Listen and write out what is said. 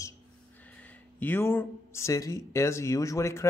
Your city is usually.